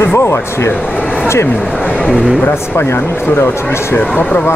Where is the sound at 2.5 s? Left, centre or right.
Left.